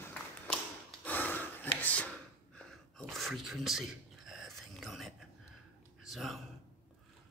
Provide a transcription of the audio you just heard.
This little frequency thing on it as well.